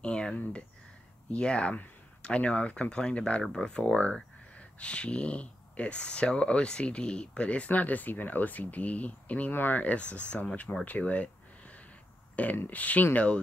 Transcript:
And yeah, I know I've complained about her before. She is so OCD, but it's not just even OCD anymore. It's just so much more to it. And she knows.